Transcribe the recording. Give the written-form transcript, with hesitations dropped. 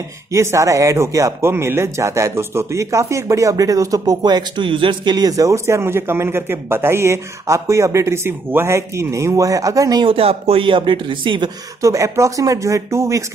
ये सारा ऐड होके आपको मिल जाता है दोस्तों। तो ये काफी एक बढ़िया अपडेट है दोस्तों पोको X2 users के लिए। जरूर से यार मुझे कमेंट करके बताइए आपको ये अपडेट रिसीव हुआ है कि नहीं हुआ है। अगर नहीं होता आपको ये अपडेट रिसीव तो अप्रोक्सीमेट जो है 2 वीक्स।